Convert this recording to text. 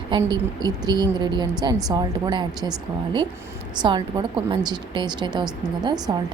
And ఈ 3 ingredients and salt కూడా add చేసుకోవాలి. సాల్ట్ కూడా మంచి టేస్ట్ అయితే వస్తుంది కదా సాల్ట్.